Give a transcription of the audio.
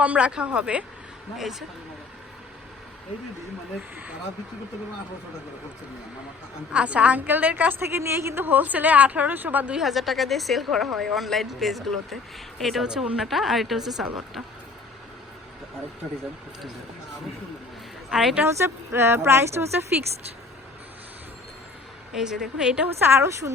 কম রাখা হবে। এই যে। এই মানে তারা বিক্রি করতে পারবে 1800 টাকা করে হোলসেল নিয়ে আমার। আচ্ছা, আঙ্কেলদের কাছ থেকে নিয়ে কিন্তু হোলসেলে 1800 বা 2000 টাকা দিয়ে সেল করা হয় অনলাইন পেজগুলোতে। এটা হচ্ছে ওড়নাটা আর এটা হচ্ছে সালোয়ারটা। আরেকটা ডিজাইন খুব সুন্দর। আর এটা হচ্ছে প্রাইসটা হচ্ছে ফিক্সড। এই যে দেখুন, এটা হচ্ছে আরো সুন্দর।